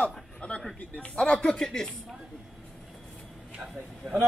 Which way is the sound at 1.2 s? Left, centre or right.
Centre.